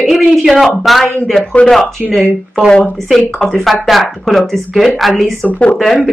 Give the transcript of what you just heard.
Even if you're not buying their product, you know, for the sake of the fact that the product is good, at least support them.